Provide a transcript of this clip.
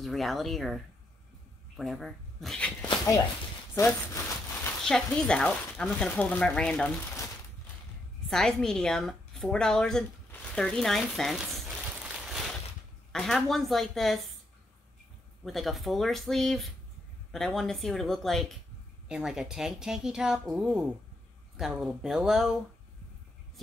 Reality or whatever. Anyway, so let's check these out. I'm just going to pull them at random. Size medium, $4.39. I have ones like this with like a fuller sleeve, but I wanted to see what it looked like in like a tanky top. Ooh, got a little billow.